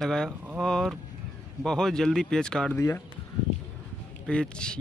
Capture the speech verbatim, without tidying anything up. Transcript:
लगाया और बहुत जल्दी पेच काट दिया। पेच।